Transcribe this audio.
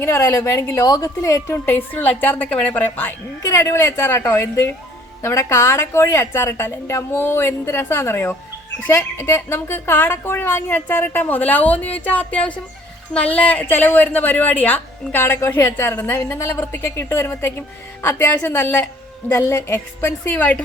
ഇങ്ങനെ പറയാലോ, വേണമെങ്കിൽ ലോകത്തിലെ ഏറ്റവും ടേസ്റ്റുള്ള അച്ചാർ എന്നൊക്കെ വേണമെങ്കിൽ പറയാം. ഭയങ്കര അടിപൊളി അച്ചാറാട്ടോ. എന്ത് നമ്മുടെ കാടക്കോഴി അച്ചാറിട്ടാൽ എന്റെ അമ്മോ എന്ത് രസമാണെന്നറിയോ. പക്ഷേ മറ്റേ നമുക്ക് കാടക്കോഴി വാങ്ങി അച്ചാറിട്ടാൽ മുതലാവോന്ന് ചോദിച്ചാൽ അത്യാവശ്യം നല്ല ചിലവ് വരുന്ന പരിപാടിയാണ് കാടക്കോഴി അച്ചാറിടുന്നത്. പിന്നെ നല്ല വൃത്തിക്കൊക്കെ ഇട്ട് വരുമ്പോഴത്തേക്കും അത്യാവശ്യം നല്ല നല്ല എക്സ്പെൻസീവായിട്ട്.